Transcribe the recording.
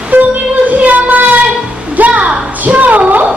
তুমি বুঝি আমায় ডাকছো?